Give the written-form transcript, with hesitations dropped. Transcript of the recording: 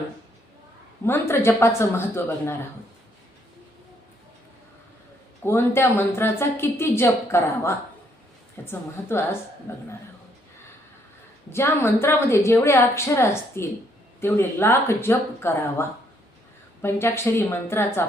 मंत्र जपाचं महत्त्व बघणार आहोत. कोणत्या मंत्राचा किती जप करावा याचं महत्त्व आज बघणार आहोत. ज्या मंत्रामध्ये जेवढे अक्षर असतील तेवढे लाख जप करावा. पंचाक्षरी मंत्राचा.